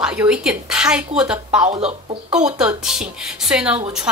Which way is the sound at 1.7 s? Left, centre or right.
Centre.